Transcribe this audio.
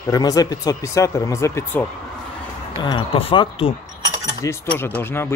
РМЗ 550, РМЗ 500. По факту здесь тоже должна быть.